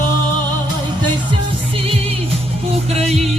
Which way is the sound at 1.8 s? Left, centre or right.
Right.